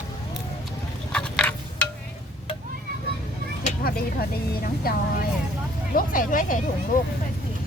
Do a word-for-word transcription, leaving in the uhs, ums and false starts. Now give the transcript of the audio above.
พอดีพอดีน้องจอย ลูกใส่ถ้วยใส่ถุงลูก